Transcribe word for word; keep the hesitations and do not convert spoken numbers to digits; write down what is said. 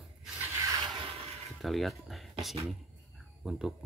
Kita lihat di sini untuk.